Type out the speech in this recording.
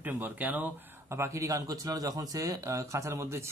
September. কেন পাখিটি গান করছিল না যখন সে খাঁচার মধ্যে?